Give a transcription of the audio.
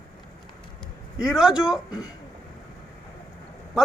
ఈరోజు.